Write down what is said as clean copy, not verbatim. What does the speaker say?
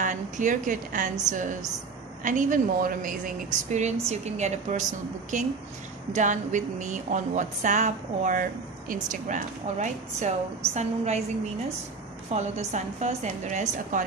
And clear-cut answers and even more amazing experience. You can get a personal booking done with me on WhatsApp or Instagram. All right, so Sun, Moon, Rising, Venus, follow the sun first and the rest according.